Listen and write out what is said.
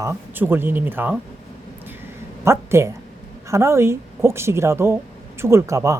죽을 인입니다. 밭에 하나의 곡식이라도 죽을까봐.